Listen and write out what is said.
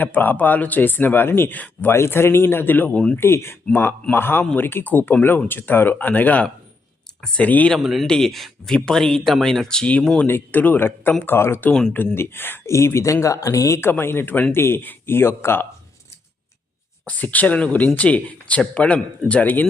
పాపాలు చేసిన వారిని వైతరిణీ నదిలో ఉండి మహామురికి కూపంలో ఉంచుతారు. అనగా శరీరం నుండి విపరీతమైన చీము, నెత్తురు, రక్తం కారుతూ ఉంటుంది. ఈ విధంగా అనేకమైనటువంటి ఈ యొక్క శిక్షలను గురించి చెప్పడం జరిగింది.